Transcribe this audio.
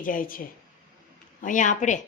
જાય છે. અહીંયા આપણે.